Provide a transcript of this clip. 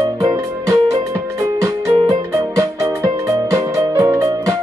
(no speech)